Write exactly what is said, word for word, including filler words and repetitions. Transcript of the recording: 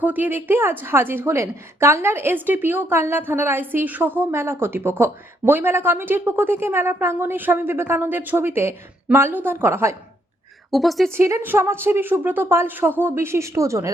খতিয়ে দেখতে আজ হাজির হলেন কালনার এসডিপিও, কালনা থানার আইসি সহ মেলা কর্তৃপক্ষ। বইমেলা কমিটির পক্ষ থেকে মেলা প্রাঙ্গণে স্বামী বিবেকানন্দের ছবিতে মাল্যদান করা হয়। উপস্থিত ছিলেন সমাজসেবী সুব্রত পাল সহ বিশিষ্ট জনেরা।